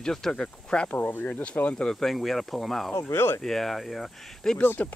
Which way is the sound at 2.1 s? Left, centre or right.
Centre.